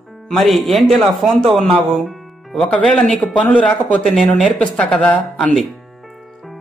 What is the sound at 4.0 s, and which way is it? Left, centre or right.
Speech, centre.